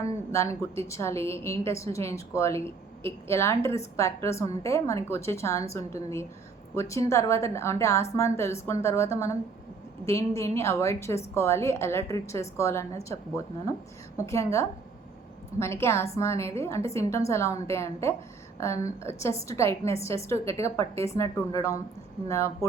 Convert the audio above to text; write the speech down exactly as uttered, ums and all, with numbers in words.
దాన్ని గుర్తించాలి, ఏం టెస్టులు చేయించుకోవాలి, ఎలాంటి రిస్క్ ఫ్యాక్టర్స్ ఉంటే మనకి వచ్చే ఛాన్స్ ఉంటుంది, వచ్చిన తర్వాత అంటే ఆస్మాని తెలుసుకున్న తర్వాత మనం దేన్ని దేన్ని అవాయిడ్ చేసుకోవాలి, ఎలా ట్రీట్ చేసుకోవాలి అనేది చెప్పబోతున్నాను. ముఖ్యంగా మనకి ఆస్మా అనేది అంటే సిమ్టమ్స్ ఎలా ఉంటాయంటే chest tightness, chest గట్టిగా పట్టేసినట్టు ఉండడం.